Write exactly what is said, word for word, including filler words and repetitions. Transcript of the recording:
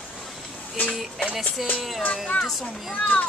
Et elle essaie euh, de son mieux de